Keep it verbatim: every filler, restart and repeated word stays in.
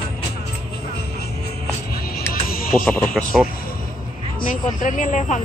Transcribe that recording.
Puta, pero qué sol. Me encontré mi elefante.